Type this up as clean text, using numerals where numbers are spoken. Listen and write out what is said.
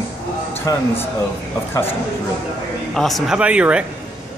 Tons of customers, really. Awesome. How about you, Rick?